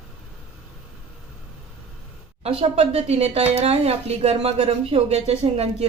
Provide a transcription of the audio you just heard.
अशा पद्धतीने तयार आहे आपली गरमागरम शेवग्याच्या शेंगांची.